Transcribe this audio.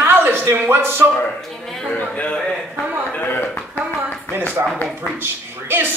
Knowledge than whatsoever. Amen. Come on. Come on. Minister, I'm going to preach. It's